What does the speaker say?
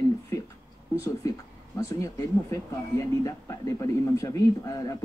Fiqh, usul fiqh. Maksudnya ilmu fiqh yang didapat daripada Imam Syafi'i.